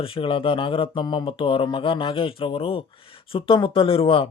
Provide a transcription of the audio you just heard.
ಕಾರ್ಯದರ್ಶಿಗಳಾದ ನಾಗರತ್ನಮ್ಮ ಮತ್ತು ಅವರ ಮಗ ನಾಗೇಶ್ ರವರು ಸುತ್ತಮುತ್ತಲಿರುವ.